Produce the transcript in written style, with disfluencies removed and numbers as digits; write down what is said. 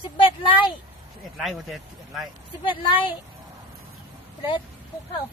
11 ไร่ 11 ไร่โอเค11 ไร่ 11 ไร่ แล้วภูเขา